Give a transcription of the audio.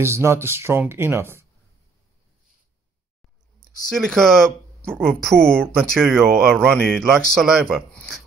Is not strong enough. Silica poor material are runny like saliva.